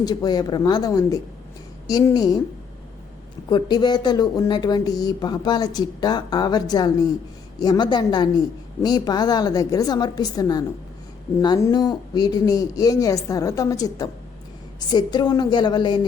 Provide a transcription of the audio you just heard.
పోయే ప్రమాదం ఉంది. ఇన్ని కొట్టివేతలు ఉన్నటువంటి ఈ పాపాల చిట్టా ఆవర్జాల్ని, యమదండాన్ని మీ పాదాల దగ్గర సమర్పిస్తున్నాను. నన్ను వీటిని ఏం చేస్తారో తమ చిత్తం. శత్రువును గెలవలేని.